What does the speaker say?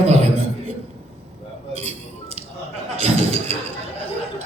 പറയുന്നത്.